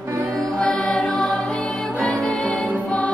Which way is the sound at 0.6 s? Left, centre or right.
Centre.